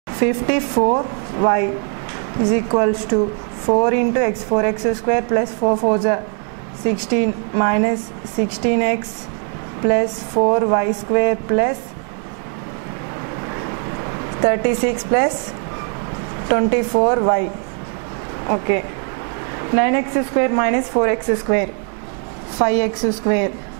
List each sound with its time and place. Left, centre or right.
0.2 s speech: centre
14.4 s speech: centre
16.4 s speech: centre
18.5 s speech: centre